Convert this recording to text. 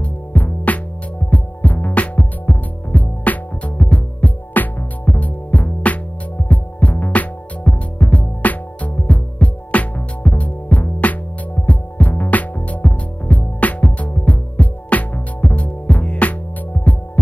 (no speech)